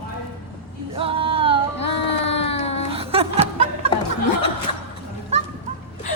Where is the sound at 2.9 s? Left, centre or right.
Centre.